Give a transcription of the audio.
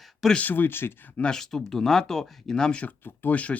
Пришвидшить наш вступ до НАТО і нам що хтось щось.